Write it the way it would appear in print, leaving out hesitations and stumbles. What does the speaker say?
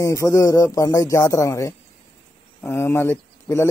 పొద్దు పండగ జాతర మరి. మళ్ళీ పిల్లలు.